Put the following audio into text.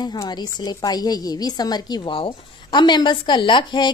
हमारी स्लिप आई है, ये भी समर की। वाओ, अब मेंबर्स का लक है।